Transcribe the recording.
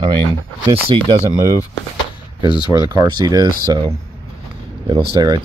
This seat doesn't move because it's where the car seat is, so it'll stay right